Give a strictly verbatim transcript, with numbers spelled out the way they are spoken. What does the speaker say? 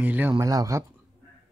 มีเรื่องมาเล่าครับ